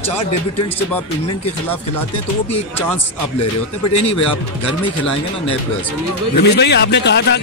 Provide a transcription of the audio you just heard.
चार डेब्यूटेंट्स जब आप इंग्लैंड के खिलाफ खिलाते हैं तो वो भी एक चांस आप ले रहे होते हैं, बट एनीवे आप घर में ही खिलाएंगे ना नए प्लेयर्स। रमीज भाई, आपने कहा था।